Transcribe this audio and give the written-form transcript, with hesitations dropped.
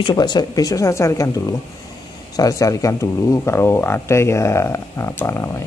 Coba besok saya carikan dulu. Saya carikan dulu, kalau ada ya apa namanya.